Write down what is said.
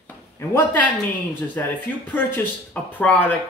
And what that means is that if you purchase a product